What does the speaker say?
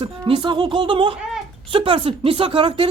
Nisa Hulk oldu mu? Evet. Süpersin. Nisa karakteri.